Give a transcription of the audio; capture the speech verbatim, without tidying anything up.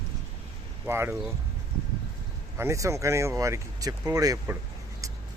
వాడు కనీసం కానీ వాడికి చెప్పు కూడా చెప్పడు.